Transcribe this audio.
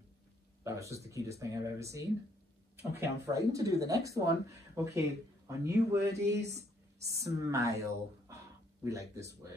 That was just the cutest thing I've ever seen. Okay, I'm frightened to do the next one. Okay, our new word is smile. Oh, we like this word.